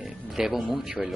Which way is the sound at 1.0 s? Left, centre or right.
Right.